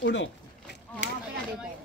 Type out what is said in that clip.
1. No, espérate.